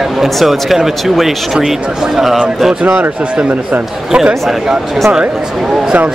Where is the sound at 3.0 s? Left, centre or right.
Right.